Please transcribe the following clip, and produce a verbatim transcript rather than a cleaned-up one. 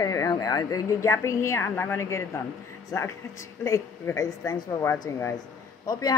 You're yapping here, I'm not gonna get it done. So I'll catch you later, guys. Thanks for watching, guys. Hope you